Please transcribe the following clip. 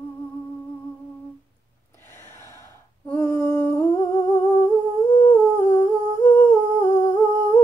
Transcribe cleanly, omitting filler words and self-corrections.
Ooh.